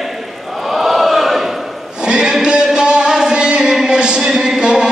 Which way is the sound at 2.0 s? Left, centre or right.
Right.